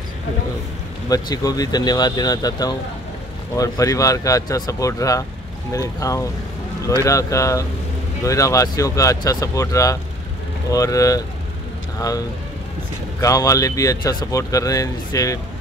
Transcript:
बच्ची को भी धन्यवाद देना चाहता हूँ और परिवार का अच्छा सपोर्ट रहा, मेरे गांव लोहिरा वासियों का अच्छा सपोर्ट रहा और हाँ, गांव वाले भी अच्छा सपोर्ट कर रहे हैं, जिससे।